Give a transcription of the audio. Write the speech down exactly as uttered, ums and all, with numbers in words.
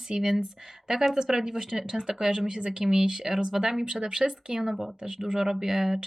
Więc ta karta sprawiedliwości często kojarzy mi się z jakimiś rozwodami przede wszystkim, no bo też dużo robię.